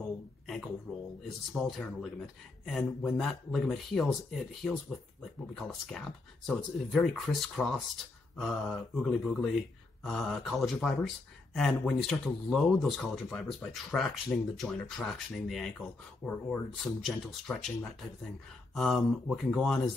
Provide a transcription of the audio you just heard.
Ankle roll is a small tear in a ligament. And when that ligament heals, it heals with like what we call a scab. So it's very crisscrossed, oogly boogly collagen fibers. And when you start to load those collagen fibers by tractioning the joint or tractioning the ankle or some gentle stretching, that type of thing, what can go on is